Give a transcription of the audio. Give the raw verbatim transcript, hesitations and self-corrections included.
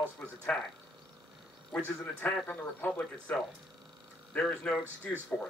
Was attacked, which is an attack on the Republic itself. There is no excuse for it.